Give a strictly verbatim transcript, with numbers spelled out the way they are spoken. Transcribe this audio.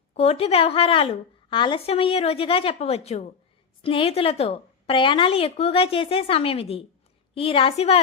Court వ్యవహారాలు ఆలస్యమయ్యే రోజుగా చెప్పవచ్చు. స్నేహితులతో ప్రయాణాలు ఎక్కువగా చేసే సమయం ఇది. ఈ రాశివారు.